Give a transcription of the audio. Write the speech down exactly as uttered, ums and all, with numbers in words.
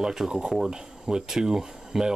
Electrical cord with two male.